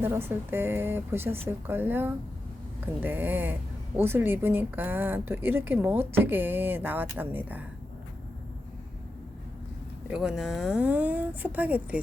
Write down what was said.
만들었을 때 보셨을걸요? 근데 옷을 입으니까 또 이렇게 멋지게 나왔답니다. 이거는 스파게티.